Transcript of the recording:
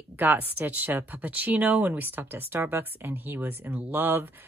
Got Stitch a puppuccino when we stopped at Starbucks, and he was in love.